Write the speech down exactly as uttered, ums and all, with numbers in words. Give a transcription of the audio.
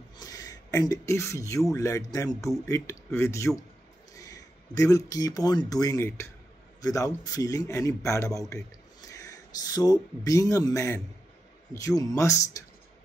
And if you let them do it with you, they will keep on doing it without feeling any bad about it. So being a man, you must.